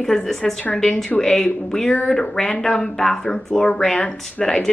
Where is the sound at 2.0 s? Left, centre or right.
Centre.